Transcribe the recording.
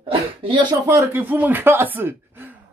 Ieși afară că-i fum în casă!